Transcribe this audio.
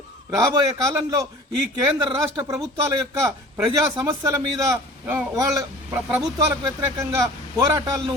రాబోయే కాలంలో ఈ కేంద్ర రాష్ట్ర ప్రభుత్వాల యొక్క ప్రజా సమస్యల మీద వాళ్ళ ప్రభుత్వాలకు వ్యతిరేకంగా పోరాటాలను.